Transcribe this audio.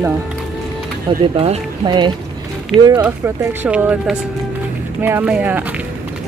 No. O, diba? May Bureau of Protection. Tapos, maya-maya,